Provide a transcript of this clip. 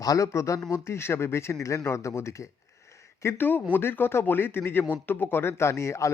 ভালো প্রধানমন্ত্রী হিসাবে বেছে নিলেন নরেন্দ্র মোদীকে। কিন্তু মোদীর কথা বলেই তিনি যে মন্তব্য করেন তা নিয়ে।